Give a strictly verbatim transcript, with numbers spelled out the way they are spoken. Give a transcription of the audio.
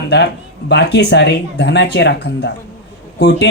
बाकी सारे धनाचे राखणदार. कोटी.